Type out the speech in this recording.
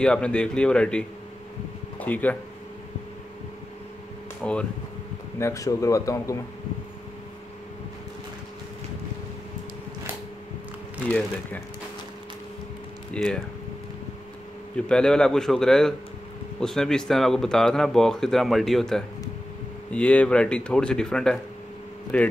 ये आपने देख लिया वैरायटी, ठीक है। और नेक्स्ट शो करवाता हूँ आपको मैं। ये देखें, ये है जो पहले वाला आपको शो कराया, उसमें भी इस तरह मैं आपको बता रहा था ना, बॉक्स की तरह मल्टी होता है। ये वैरायटी थोड़ी सी डिफरेंट है। रेट।